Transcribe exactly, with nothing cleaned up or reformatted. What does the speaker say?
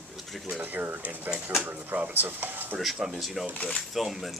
Particularly here in Vancouver, in the province of British Columbia. As you know, the film and